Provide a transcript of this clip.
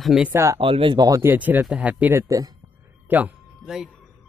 हमेशा ऑलवेज बहुत ही अच्छे रहते हैं, हैप्पी रहते हैं। क्यों? राइट।